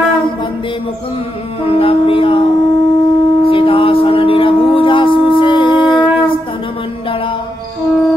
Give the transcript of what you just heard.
বন্দে Mukunda প্রিয়া সীতাসন নিরভুজা সুশেস্তনমণ্ডলা।